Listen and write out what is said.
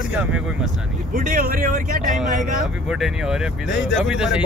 हमें कोई मसला नहीं। बूढ़े हो रहे और क्या टाइम आएगा? अभी बूढ़े नहीं हो रहे, अभी तो सही।